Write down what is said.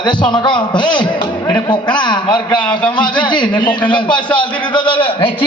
అదే సొనకం. ఇక్కడ కుక్కనా? మరి గ్రామ సభ అదే. చి, చి, నేను కుక్కను కాదు. 10 సార్లు తిరుగుతుంది అదే. ఏ, చి.